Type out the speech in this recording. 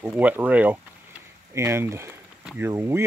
wet rail, and your